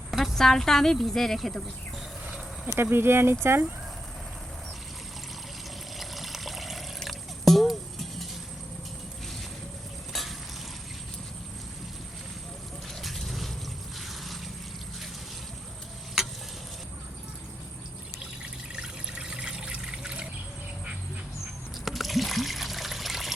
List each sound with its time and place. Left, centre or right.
0.1 s speech: centre
2.6 s speech: right
6.0 s water: centre
10.1 s a sound: centre
13.0 s mechanisms: centre
18.8 s water: centre
21.8 s trickle: centre